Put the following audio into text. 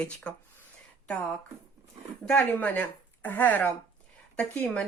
Так. Далі в мене Гера. Такий в мене.